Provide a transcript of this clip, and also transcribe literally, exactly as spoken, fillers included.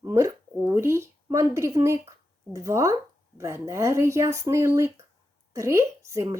Меркурій мандрівник, два Венери ясний лик, три Земля.